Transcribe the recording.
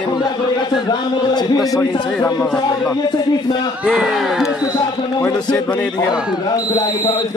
जित्न सकिन्छ है रामनगरले। ल ए पहिलो सेट भने यतिखेर।